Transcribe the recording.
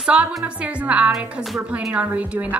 Sod went upstairs in the attic because we're planning on redoing the